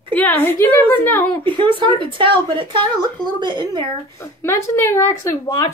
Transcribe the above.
Yeah, you never know. It was hard to tell, but it kind of looked a little bit in there. Imagine they were actually watching.